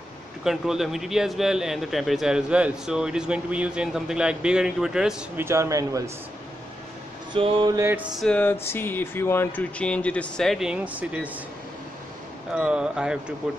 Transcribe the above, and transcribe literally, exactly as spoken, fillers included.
to control the humidity as well and the temperature as well. So it is going to be used in something like bigger incubators which are manuals. So let's uh, see if you want to change its settings. It is uh, I have to put